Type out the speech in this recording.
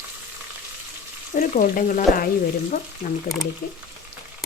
ഒരു ഗോൾഡൻ കളറായി വരുമ്പോൾ നമുക്കതിലേക്ക്